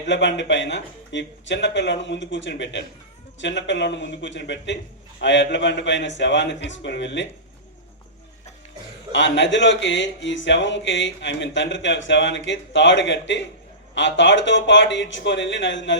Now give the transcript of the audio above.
ఎడ్ల బండి పైన ఈ చిన్న పిల్లలను ముందు కూర్చుని పెట్టారు. చిన్న పిల్లలను ముందు కూర్చుని పెట్టి ఆ ఎడ్ల బండి పైన శవాన్ని తీసుకొని వెళ్ళి ఆ నదిలోకి ఈ శవంకి, తండ్రి శవానికి తాడు కట్టి ఆ తాడుతో పాటు ఈడ్చుకొని వెళ్ళి.